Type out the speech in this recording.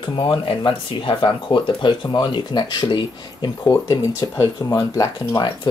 Pokemon, and once you have caught the Pokemon, you can actually import them into Pokemon Black and White.